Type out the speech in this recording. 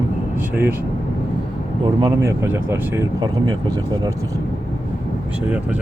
Şehir ormanı mı yapacaklar, şehir parkı mı yapacaklar artık? Bir şey yapacak.